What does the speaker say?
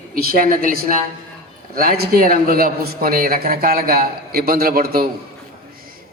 విషయాన్ని తెలిసిన రాజకీయ రంగులుగా పూసుకొని రకరకాలుగా ఇబ్బందులు పడుతూ.